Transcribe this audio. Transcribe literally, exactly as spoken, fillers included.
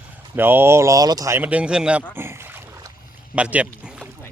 เดี๋ยวรอรถไถมาดึงขึ้นนะครับ บาดเจ็บ